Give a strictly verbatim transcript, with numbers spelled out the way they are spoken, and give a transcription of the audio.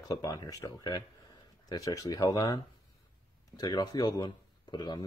Clip on here still, okay? That's actually held on. Take it off the old one, put it on the